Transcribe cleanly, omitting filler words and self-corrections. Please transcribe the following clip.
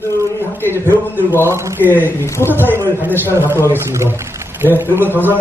함께 이제 배우분들과 함께 이 포토타임을 갖는 시간을 갖도록 하겠습니다. 네, 여러분 감사합니다.